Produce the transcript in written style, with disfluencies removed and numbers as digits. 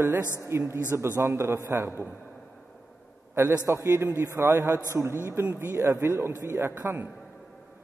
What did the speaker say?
Lässt ihm diese besondere Färbung. Er lässt auch jedem die Freiheit zu lieben, wie er will und wie er kann.